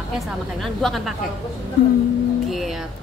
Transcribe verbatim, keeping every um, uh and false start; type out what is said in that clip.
Pakai selama kehamilan gue akan pakai. Gitu.